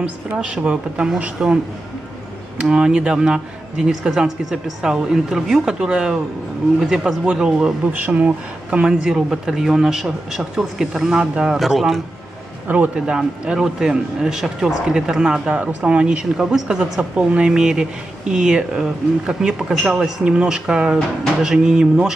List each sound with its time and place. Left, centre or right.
0.0 s speech: right
1.4 s speech: centre
2.6 s speech: centre
7.2 s speech: centre
11.5 s a man's voice: centre
12.6 s a man's voice: right
12.9 s speech: centre